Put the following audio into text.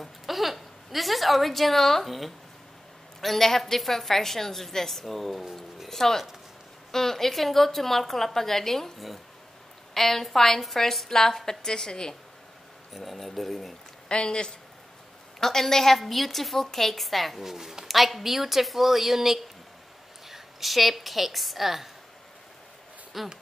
This is original, and they have different versions of this. Oh, yeah. So you can go to Mall Kelapa Gading and find First Love Patisserie. And another ini. And this. Oh, and they have beautiful cakes there. Oh. Like beautiful, unique shaped cakes.